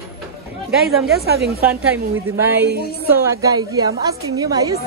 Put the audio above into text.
Guys, I'm just having fun time with my soa guy here. I'm asking him, are you